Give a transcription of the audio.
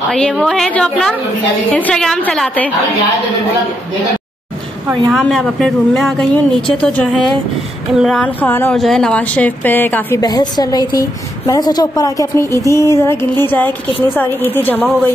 और ये वो है जो अपना इंस्टाग्राम चलाते हैं। और यहाँ मैं अब अपने रूम में आ गई हूँ। नीचे तो जो है इमरान खान और जो है नवाज शरीफ पे काफ़ी बहस चल रही थी। मैंने सोचा ऊपर आके अपनी ईदी ज़रा गिन ली जाए कि कितनी सारी ईदी जमा हो गई।